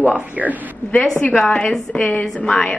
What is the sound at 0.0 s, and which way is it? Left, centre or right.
Speech, right.